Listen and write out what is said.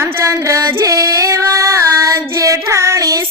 રામચંદ્ર જેવા જેઠાણી.